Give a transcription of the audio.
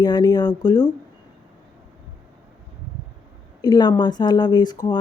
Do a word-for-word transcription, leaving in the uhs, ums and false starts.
బిర్యానీ ఆకులు, ఇలా మసాలా వేసుకోవాలి.